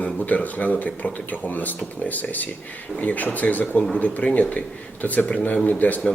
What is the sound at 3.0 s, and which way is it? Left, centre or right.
Speech, left.